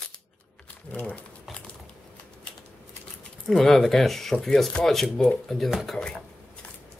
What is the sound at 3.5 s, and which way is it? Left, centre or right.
Speech, centre.